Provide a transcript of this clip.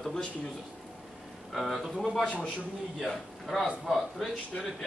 Таблички users. Тобто ми бачимо, що в ній є раз, два, три, чотири, п'ять.